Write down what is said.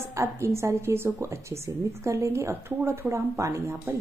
अब इन सारी चीज़ों को अच्छे से मिक्स कर लेंगे और थोड़ा थोड़ा हम पानी यहाँ पर